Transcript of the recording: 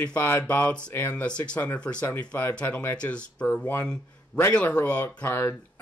Bouts and the 600 for 75 title matches for one regular heroic card.